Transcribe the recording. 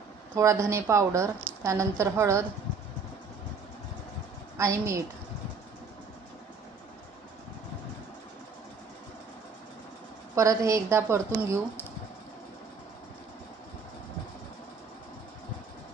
थोडा धने पावडर, त्यानंतर हळद आणि मीठ. परत हे एकदा परतून घेऊ.